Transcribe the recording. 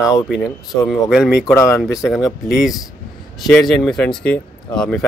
నా opinion. So ఒకవేళ మీకు కూడా అలా అనిపిస్తే కనుక ప్లీజ్ షేర్ చేయండి మీ ఫ్రెండ్స్కి, మీ.